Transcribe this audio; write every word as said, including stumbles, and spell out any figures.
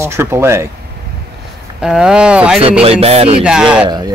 Triple A. Oh, I didn't even see that. Yeah, yeah.